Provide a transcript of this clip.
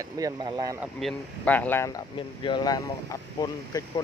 មានបាទឡានអត់មានបាទឡានអត់មានយកឡានមកអត់ពន្ធកិច្ចពន្ធ។